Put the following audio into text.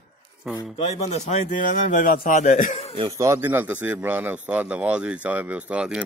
کئی بندے سائیں تھی ویندن بھائی، بات ساݙے۔ اے استاد دی نال تصویر بݨانا، استاد نواز وی چاہے، استاد وی۔